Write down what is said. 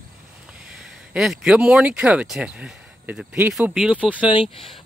It's good morning, Covington. It's a peaceful, beautiful, sunny